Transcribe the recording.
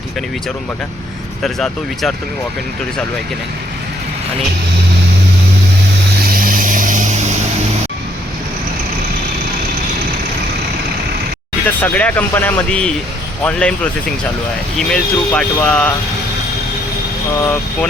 ठिकाणी विचारून बघा. तर जातो, विचारतो मी walk in interview चालू आहे की नाही. आणि इथं सगळ्या कंपन्यामध्ये ऑनलाईन प्रोसेसिंग चालू आहे. ईमेल थ्रू पाठवा. कोण.